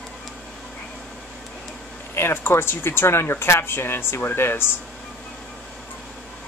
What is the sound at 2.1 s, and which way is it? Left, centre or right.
Speech, left.